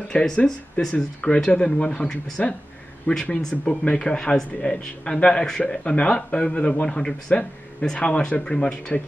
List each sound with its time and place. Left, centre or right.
0.1 s a man's voice: centre